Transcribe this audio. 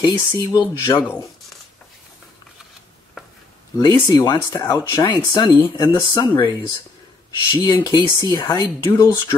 Casey will juggle. Lacey wants to outshine Sunny and the Sunrays. She and Casey hide Doodles'